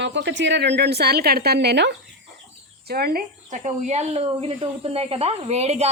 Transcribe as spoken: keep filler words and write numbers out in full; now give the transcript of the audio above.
ఒక్కొక్క చీర రెండు రెండు సార్లు కడతాను నేను. చూడండి, చక్కగా ఉయ్యాలు ఊగినట్టు ఊగుతున్నాయి కదా వేడిగా.